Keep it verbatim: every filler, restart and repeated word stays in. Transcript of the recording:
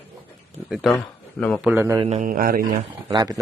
Ito, namapula na rin ang ari niya. Malapit.